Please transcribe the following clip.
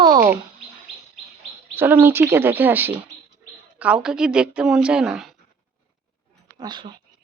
চলো মিঠিকে দেখে আসি। কাউকে কি দেখতে মন চায় না? আসো।